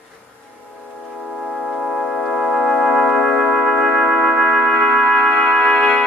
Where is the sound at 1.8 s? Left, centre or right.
Centre.